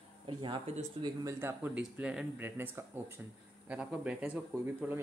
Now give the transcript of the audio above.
और यहाँ पे दोस्तों देखने को मिलता है आपको display and brightness का ऑप्शन। अगर आपका ब्राइटनेस का कोई भी प्रॉब्लम।